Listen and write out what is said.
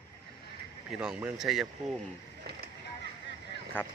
พี่น้องเมืองชัยภูมิ ครับ